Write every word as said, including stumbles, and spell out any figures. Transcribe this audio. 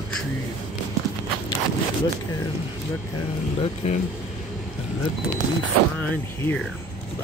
Tree. Looking, looking, looking, and look what we find here.